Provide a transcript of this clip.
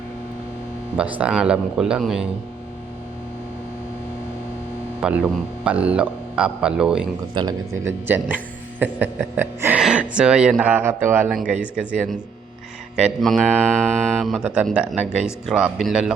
Basta ang alam ko lang eh, palumpalo, paluin ko talaga sila dyan. So ayun, nakakatuwa lang guys kasi yan, kahit mga matatanda na guys, grabe.